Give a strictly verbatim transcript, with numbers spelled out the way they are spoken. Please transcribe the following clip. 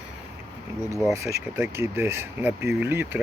Будь ласочка, такий десь на пів літра.